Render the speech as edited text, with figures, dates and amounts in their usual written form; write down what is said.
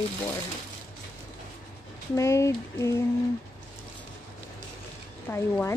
Flavor. Made in Taiwan.